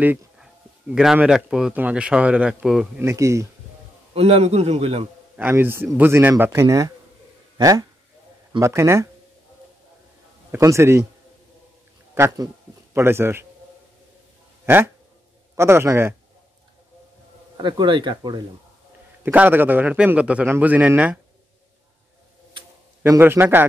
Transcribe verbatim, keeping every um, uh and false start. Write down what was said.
গ্রামে রাখবো, তোমাকে শহরে রাখবো নাকি? অন্য আমি কোন সময় কইলাম? আমি বুঝি না, আমি ভাত খাই না। হ্যাঁ, ভাত খাই না। কোন সেরি কাক পড়াইছস? হ্যাঁ, কত কস না কে? আরে কোড়াই কাক পড়াইলাম। তুই কারাতে কথা কস? প্রেম করতেছ, আমি বুঝি নাই না। প্রেম করিস না?